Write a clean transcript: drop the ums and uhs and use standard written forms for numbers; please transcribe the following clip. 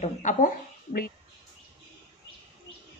അപ്പോൾ.